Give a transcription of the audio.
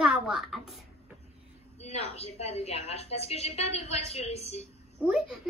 Garage. Non, j'ai pas de garage parce que j'ai pas de voiture ici. Oui.